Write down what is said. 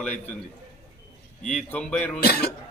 అవుతుంది. ఈ 90 రోజులు.